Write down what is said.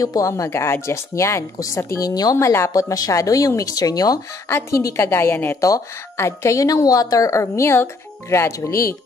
Po ang mag-a-adjust niyan. Kung sa tingin nyo malapot masyado yung mixture nyo at hindi kagaya neto, add kayo ng water or milk gradually.